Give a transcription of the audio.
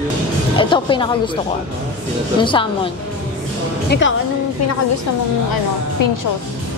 Ito pinakagusto ko. Yung salmon. Ikaw, anong pinakagusto mong ano, pinchos?